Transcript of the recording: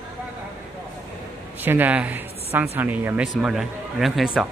现在商场里也没什么人，人很少。